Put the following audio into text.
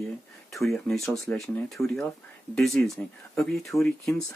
है, theory of natural selection है, theory of disease है। अब ये थ्योरी किन।